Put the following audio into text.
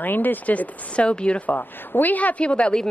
Is just so beautiful. We have people that leave.